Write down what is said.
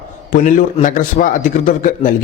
പുനലൂർ നഗരസഭാ അധികൃതർക്ക് നൽകി.